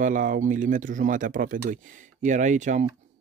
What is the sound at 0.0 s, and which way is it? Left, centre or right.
Speech, right.